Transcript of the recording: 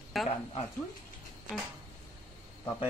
การช่วย ต่อไป